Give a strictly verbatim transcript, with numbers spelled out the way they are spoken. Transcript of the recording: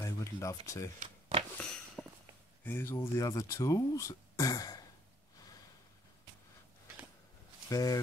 They would love to. Here's all the other tools.